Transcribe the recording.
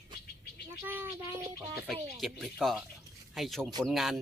แล้วก็ได้ ก่อนจะไปเก็บเห็ดก็ให้ชมผลงาน